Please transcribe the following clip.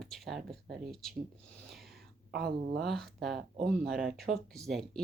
Çıkardıkları için Allah da onlara çok güzel.